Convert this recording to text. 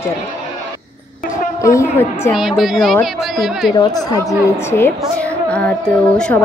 চলো। এই হচ্ছে আমাদের রথ, তিনটে রথ সাজিয়েছে। তো সবাই।